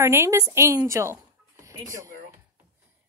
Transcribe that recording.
Her name is Angel. Angel girl.